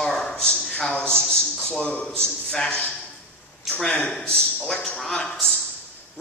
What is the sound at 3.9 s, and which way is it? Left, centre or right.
Speech, left.